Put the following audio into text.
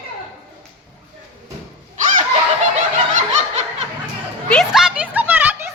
తీసుకో, తీసుకో.